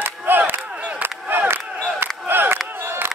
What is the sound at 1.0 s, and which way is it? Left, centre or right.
Battle cry, right.